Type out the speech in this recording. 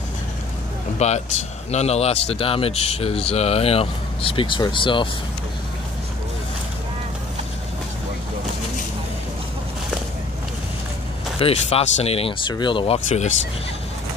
But nonetheless, the damage is, speaks for itself. Very fascinating and surreal to walk through this.